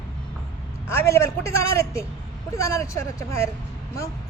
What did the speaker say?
Available कुठे जाणार आहेत ते? कुठे जाणार आहेत शहराच्या बाहेर मग?